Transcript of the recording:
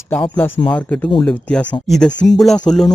Stop loss மார்க்கெட்டுக்கும் உள்ள வித்தியாசம். இதை சிம்பிளா சொல்லணும்.